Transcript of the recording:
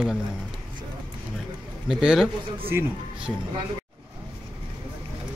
నీ పేరు? Scene. Scene.